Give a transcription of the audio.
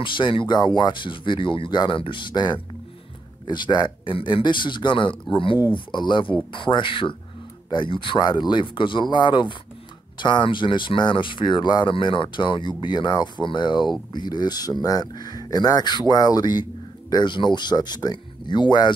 I'm saying you gotta watch this video, you gotta understand is that, and this is gonna remove a level of pressure that you try to live, because a lot of times in this manosphere, a lot of men are telling you be an alpha male, be this and that. In actuality, there's no such thing. You as